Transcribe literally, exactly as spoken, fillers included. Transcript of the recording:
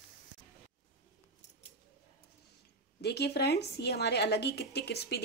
देखिए फ्रेंड्स, ये हमारे अलग ही कितने क्रिस्पी।